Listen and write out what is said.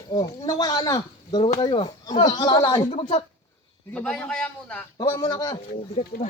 Oh. Nawala na. Dalawa tayo ah. Mag-aalala. Huwag bagsak. Baba niyo kaya muna. Baba muna kaya. Bigat ko ba?